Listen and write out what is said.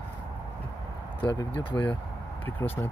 Так, а где твоя прекрасная